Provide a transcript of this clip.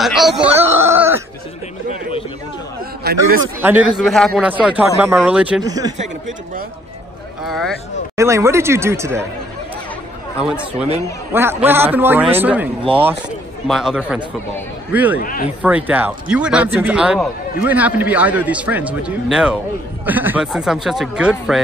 Oh boy! This isn't Heyman's graduation. Everyone chill out. I knew this would happen when I started talking about my religion. Taking a picture, bro. All right. Hey Lane, what did you do today? I went swimming. What happened while you were swimming? Lost my other friend's football. Really? He freaked out. You wouldn't happen to be either of these friends, would you? No. But since I'm such a good friend,